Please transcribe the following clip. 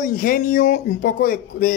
De ingenio, un poco de